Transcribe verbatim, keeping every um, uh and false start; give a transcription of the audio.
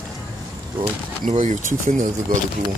Well, nobody gives two fingers about the pool.